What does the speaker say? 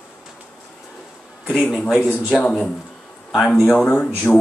Good evening, ladies and gentlemen. I'm the owner, George.